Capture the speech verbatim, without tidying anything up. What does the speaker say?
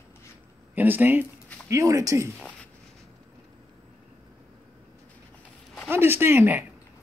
You understand? Unity. Understand that.